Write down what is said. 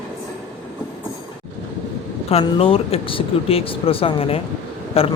Kannur executive express അങ്ങനെ.